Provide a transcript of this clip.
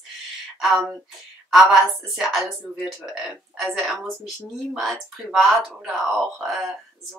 Aber es ist ja alles nur virtuell. Also er muss mich niemals privat oder auch so.